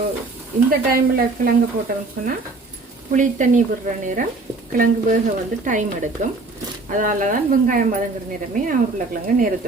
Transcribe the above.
இந்த டைமில் கிழங்கு போட்டோம்னு சொன்னால் புளி தண்ணி விடுற நேரம் கிழங்கு வேக வந்து டைம் எடுக்கும். அதால தான் வெங்காயம் வதங்குற நேரமே நான் உருளைக்கிழங்கு நேரத்தை.